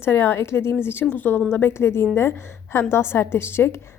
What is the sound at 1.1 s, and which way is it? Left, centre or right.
A woman's voice, left.